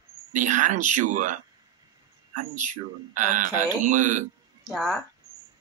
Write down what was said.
Die Handschuhe. Handschuhe. ถุงมือ Ja.